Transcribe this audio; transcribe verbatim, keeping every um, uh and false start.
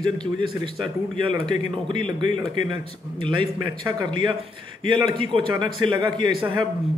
की वजह से रिश्ता टूट गया, लड़के की नौकरी लग गई, लड़के ने लाइफ में अच्छा कर लिया, या लड़की को अचानक से लगा कि ऐसा है।